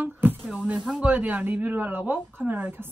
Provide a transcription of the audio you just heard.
제가 오늘 산 거에 대한 리뷰를 하려고 카메라를 켰어요.